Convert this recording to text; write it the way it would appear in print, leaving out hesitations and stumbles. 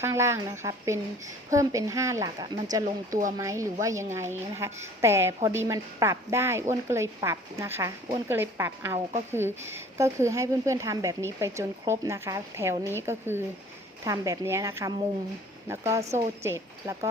ข้างล่างนะคะเป็นเพิ่มเป็น 5 หลักอ่ะมันจะลงตัวไหมหรือว่ายังไงนะคะ แต่พอดีมันปรับได้อ้วนก็เลยปรับนะคะอ้วนก็เลยปรับเอาก็คือให้เพื่อนๆทำแบบนี้ไปจนครบนะคะ แถวนี้ก็คือทำแบบนี้นะคะ มุมแล้วก็โซ่7แล้วก็